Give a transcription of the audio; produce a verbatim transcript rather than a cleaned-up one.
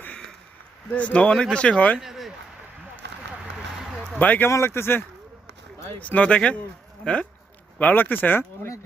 Snow অনেক দেশে হয়। ভাই, কেমন লাগতেছে স্নো দেখে? হ্যাঁ, ভালো লাগতেছে। হ্যাঁ।